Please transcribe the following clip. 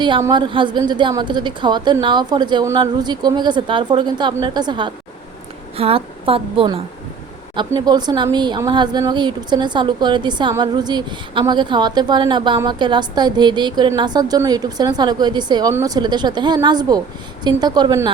আমার হাজব্যান্ড যদি আমাকে যদি খাওয়াতে নাও পারে, যে ওনার রুজি কমে গেছে, তারপরে কিন্তু আপনার কাছে হাত হাত পাতবো না। আপনি বলছেন আমার হাজব্যান্ড আমাকে ইউটিউব চ্যানেল চালু করে দিছে, আমার রুজি আমাকে খাওয়াতে পারে না, বা আমাকে রাস্তায় ধেয়ে ধেয়ে করে নাচার জন্য ইউটিউব চ্যানেল চালু করে দিছে অন্য ছেলেদের সাথে। হ্যাঁ নাচবো, চিন্তা করবেন না।